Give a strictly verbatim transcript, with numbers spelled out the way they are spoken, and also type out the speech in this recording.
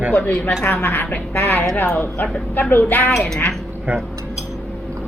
คนอื่นมาทำอาหารแปลกใต้แล้วเราก็ก็ดูได้อะนะ ฮะ